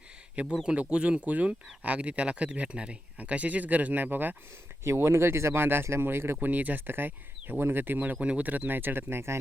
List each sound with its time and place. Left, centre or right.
0.5 s speech: centre; by 4.4 s right
4.8 s speech: right
6.5 s speech: right